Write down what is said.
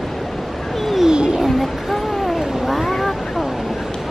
Hey, in the car. Wow.